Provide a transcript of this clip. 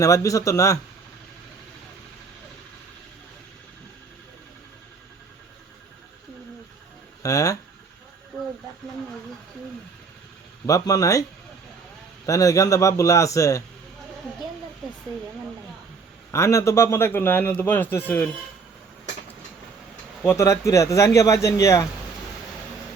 বাদ বিচার তো না। হ্যাঁ, বাপ মা নাই? তাই না? গান্দা বাপ বলে আছে। আনা তো বাপ মা থাকতো না, আনা তো বসতেছেন কত রাত করে তো জান গিয়া, বাদ যান গিয়া।